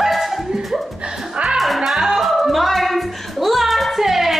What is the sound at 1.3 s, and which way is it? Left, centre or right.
Music, right.